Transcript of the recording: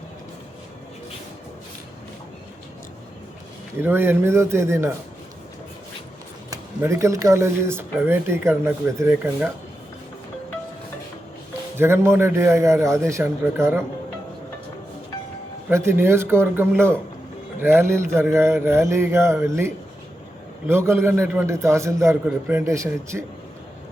28వ తేదీన medical colleges ప్రైవేటీకరణకు వ్యతిరేకంగా జగన్మోహన్ రెడ్డి గారి ఆదేశాన్ని ప్రకారం ప్రతి నియోజకవర్గంలో ర్యాలీగా వెళ్ళి లోకల్గా ఉన్నటువంటి తహసీల్దార్కు రిప్రజెంటేషన్ ఇచ్చి.